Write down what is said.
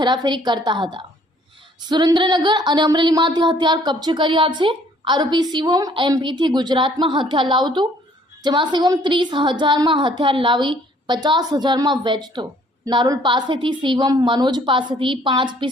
હેરાફેરી કરતા હતા. સુરેન્દ્રનગર અને અમરેલીમાંથી હથિયાર કબજે કર્યા છે. આરોપી શિવમ એમપીથી ગુજરાતમાં હથિયાર લાવતો, જેમાં શિવમ 30,000માં હથિયાર લાવી 50,000માં વેચતો. નારોલ પાસેથી શિવમ મનોજ પાસેથી પાંચ.